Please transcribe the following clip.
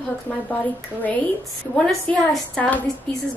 Hugs my body great. If you want to see how I style these pieces,